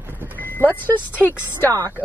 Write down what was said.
Let's just take stock.